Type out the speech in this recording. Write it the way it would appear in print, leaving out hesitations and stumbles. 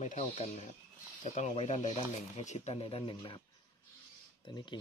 ไม่เท่ากันนะครับจะต้องเอาไว้ด้านใดด้านหนึ่งให้ชิดด้านใดด้านหนึ่งนะครับ แต่นี่กิ่ง